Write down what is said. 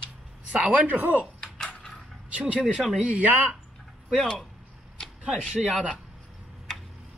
撒完之后，轻轻的上面一压，不要太实压的。